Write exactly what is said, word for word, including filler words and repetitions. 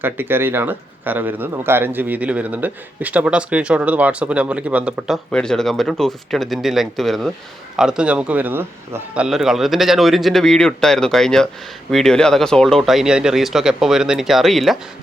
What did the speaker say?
കട്ടിക്കരയിലാണ് കര വരുന്നത്. നമുക്ക് അരഞ്ച് വീതിയിൽ വരുന്നുണ്ട്. ഇഷ്ടപ്പെട്ട സ്ക്രീൻഷോട്ട് എടുത്ത് വാട്സപ്പ് നമ്പറിലേക്ക് ബന്ധപ്പെട്ട മേടിച്ചെടുക്കാൻ പറ്റും. ടു ഫിഫ്റ്റിയാണ് ഇതിന്റെ ലെങ്ത് വരുന്നത്. അടുത്ത് നമുക്ക് വരുന്നത് ഇതാ നല്ലൊരു കളർ. ഇതിന്റെ ഞാൻ ഒരു ഇഞ്ചിന്റെ വീഡിയോ ഇട്ടായിരുന്നു കഴിഞ്ഞ വീഡിയോയിൽ. അതൊക്കെ സോൾഡ് ഔട്ടായി. ഇനി അതിന്റെ റീസ്റ്റോക്ക് എപ്പോൾ വരുന്നത് എനിക്കറിയില്ല.